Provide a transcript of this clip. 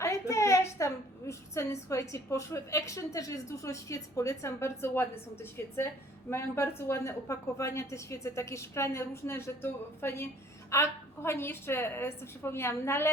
Ale też tam już ceny, słuchajcie, poszły. W Action też jest dużo świec, polecam, bardzo ładne są te świece. Mają bardzo ładne opakowania, te świece, takie szklane, różne, że to fajnie. A kochani, jeszcze sobie przypomniałam, na